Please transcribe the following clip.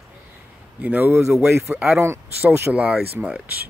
You know, it was a way for, I don't socialize much.